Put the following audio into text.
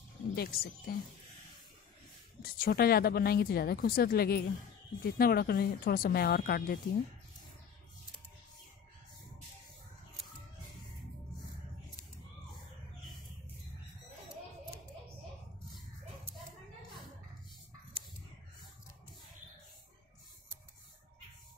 देख सकते हैं। छोटा ज़्यादा बनाएंगे तो ज़्यादा खूबसूरत लगेगा, जितना बड़ा करेंगे थोड़ा सा मैं और काट देती हूँ।